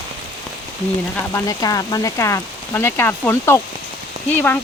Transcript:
นี่นะคะ บรรยากาศบรรยากาศบรรยากาศฝนตก ที่วัง